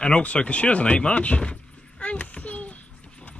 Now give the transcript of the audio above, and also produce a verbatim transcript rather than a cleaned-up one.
And also, because she doesn't eat much. And she.